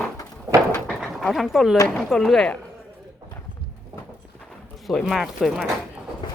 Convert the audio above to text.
เอาทั้งต้นเลยทั้งต้นเลื่อยอะ สวยมากสวยมาก